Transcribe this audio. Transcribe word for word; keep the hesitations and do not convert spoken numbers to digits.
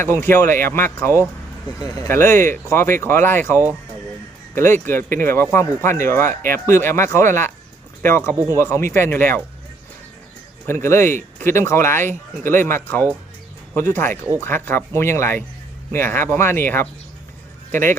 ท่องเที่ยวแล้วแอบมักเขา ก็เลยขอเฟซขอไลน์เขา ครับผม ก็เลยเกิดเป็นแบบว่าความผูกพันที่แบบว่าแอบปลื้มแอบมักเขานั่นละแต่ว่ากับบ่ฮู้ว่าเขามีแฟนอยู่แล้ว เพิ่นก็เลยคือน้ำเขาหลายเพิ่นก็เลยมักเขา ผลสุดท้ายก็อกหักครับบ่มีหยังหลายเนื้อหาประมาณนี้ครับ จังได